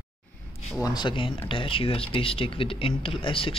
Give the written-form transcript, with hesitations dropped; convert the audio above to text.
Once again, attach USB stick with Intel S60.